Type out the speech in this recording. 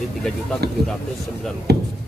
3.790.